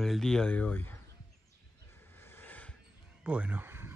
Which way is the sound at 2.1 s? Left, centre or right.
Centre.